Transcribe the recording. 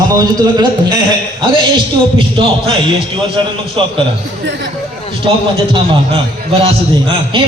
थांबा म्हणजे तुला कळत नाही? अगं, STOP, stop. हा, ST वर चढून मग स्टॉप करा. स्टॉप म्हणजे थांबा. हा. बरं, असू दे. हा. हे.